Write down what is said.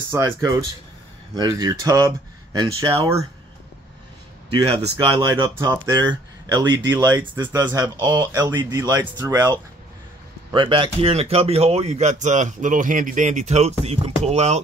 Size coach. There's your tub and shower. Do you have the skylight up top there? LED lights. This does have all LED lights throughout. Right back here in the cubby hole, you got little handy dandy totes that you can pull out.